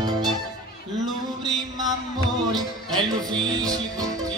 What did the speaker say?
Lu primu amuri e lu fici cu